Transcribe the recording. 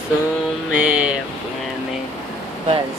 So mad, funny. But.